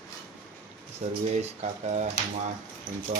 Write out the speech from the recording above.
सर्वेश काका, हेमा, रिंपा.